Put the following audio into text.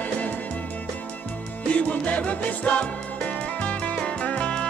He will never be stopped.